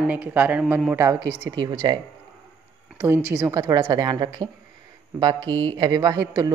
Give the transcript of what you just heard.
के कारण मनमुटाव की स्थिति हो जाए, तो इन चीज़ों का थोड़ा सा ध्यान रखें। बाकी अविवाहित तो।